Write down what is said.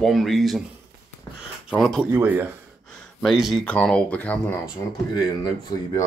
One reason. So I'm going to put you here. Maisie can't hold the camera now, so I'm going to put you here and hopefully you'll be able